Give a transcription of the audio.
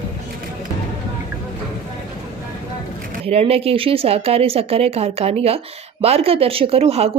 ಹಿರಣ್ಯಕೇಶಿ ಸಹಕಾರಿ ಸಕ್ಕರೆ ಕಾರ್ಖಾನೆಯ ಮಾರ್ಗದರ್ಶಕರು ಹಾಗೂ.